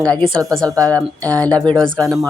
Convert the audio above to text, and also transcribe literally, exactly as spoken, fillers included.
ಹಾಗಾಗಿ ಸ್ವಲ್ಪ ಸ್ವಲ್ಪ ಎಲ್ಲ ವೀಡಿಯೋಸ್ಗಳನ್ನು.